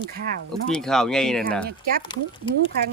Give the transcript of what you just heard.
ข้าวเนาะ ปิ้งข้าวใหญ่นั่นน่ะ จับหูข้าง